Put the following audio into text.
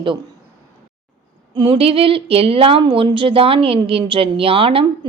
முடிவில் எல்லாம் ஒன்றுதான் என்கின்ற ஞானம்.